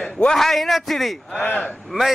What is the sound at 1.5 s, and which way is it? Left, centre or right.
Speech, left.